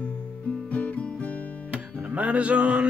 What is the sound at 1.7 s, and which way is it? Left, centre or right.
Music, right.